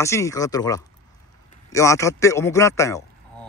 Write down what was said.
足に引っかかってる、ほら。でも当たって重くなったんよ。